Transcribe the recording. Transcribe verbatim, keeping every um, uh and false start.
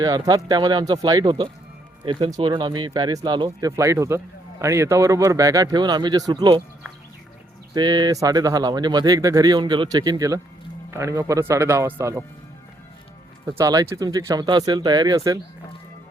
अर्थात त्यामध्ये आमचं फ्लाईट होतं. एथन्सवरून आम्ही पॅरिसला आलो, ते फ्लाईट होतं आणि येताबरोबर बॅगा ठेवून आम्ही जे सुटलो ते साडेदहाला, म्हणजे मध्ये एकदा घरी येऊन गेलो, चेक इन केलं आणि मग परत साडेदहा वाजता आलो. तर चालायची तुमची क्षमता असेल, तयारी असेल.